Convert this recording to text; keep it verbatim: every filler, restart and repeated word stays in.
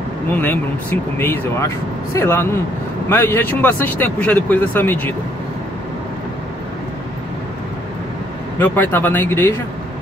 Não lembro, uns cinco meses eu acho. Sei lá, não... Mas já tinha um bastante tempo já depois dessa medida. Meu pai tava na igreja.